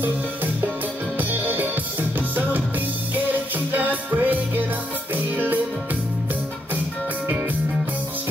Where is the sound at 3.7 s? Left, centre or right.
Right.